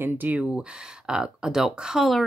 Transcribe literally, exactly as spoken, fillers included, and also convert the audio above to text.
Can do uh, adult color.